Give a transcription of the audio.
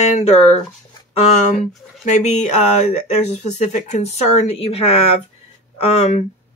Or maybe there's a specific concern that you have.